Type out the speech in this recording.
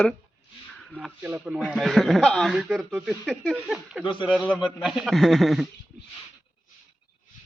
नाद केला पण वाया नाही गेला. आम्ही करतो ते. दुसऱ्याला जमत नाही.